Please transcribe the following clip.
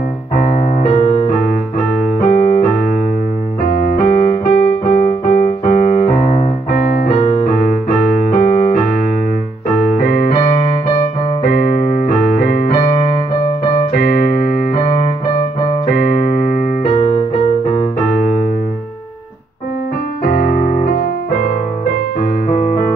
(no speech)